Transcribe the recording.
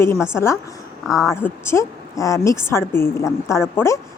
মশলা আর হচ্ছে mix herb দিয়ে দিলাম। তারপরে।